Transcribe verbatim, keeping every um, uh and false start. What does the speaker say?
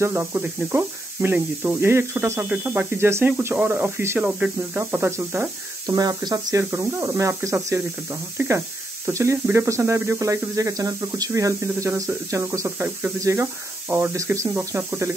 जल्द आपको देखने को मिलेंगी। तो यही एक छोटा सा अपडेट था। बाकी जैसे ही कुछ और ऑफिशियल अपडेट मिलता है, पता चलता है, तो मैं आपके साथ शेयर करूंगा और मैं आपके साथ शेयर भी करता हूँ, ठीक है। तो चलिए, वीडियो पसंद आए वीडियो को लाइक कर दीजिएगा, चैनल पर कुछ भी हेल्प मिले तो चैनल चैनल को सब्सक्राइब कर दीजिएगा और डिस्क्रिप्शन बॉक्स में आपको टेलीग्राम।